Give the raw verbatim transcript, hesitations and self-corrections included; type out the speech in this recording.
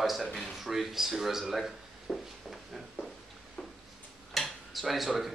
Bicep meaning free, sura is a leg. Yeah. So any sort of